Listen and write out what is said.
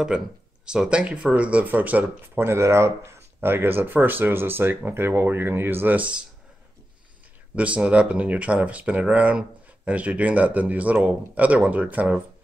In. So thank you for the folks that have pointed it out. Because at first it was just like, okay, well, you're going to use this, loosen it up, and then you're trying to spin it around. And as you're doing that, then these little other ones are kind of